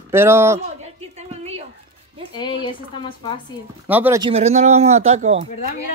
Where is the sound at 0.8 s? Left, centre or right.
Right.